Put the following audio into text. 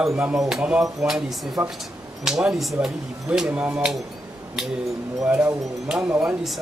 Maama wo, maama wakuwandiise. In fact, muwandiise babiri, gwe ne maama wo ne muwala wo. Maama wandiisa.